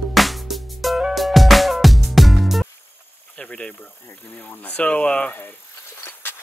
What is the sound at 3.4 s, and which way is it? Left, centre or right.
Speech, centre.